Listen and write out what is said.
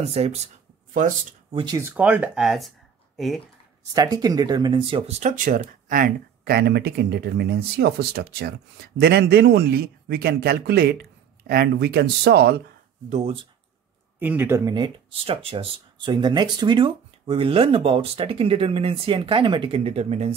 Concepts first, which is called as a static indeterminacy of a structure and kinematic indeterminacy of a structure. Then and then only we can calculate and we can solve those indeterminate structures. So in the next video, we will learn about static indeterminacy and kinematic indeterminacy.